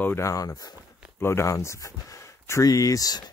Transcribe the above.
Blowdowns of trees.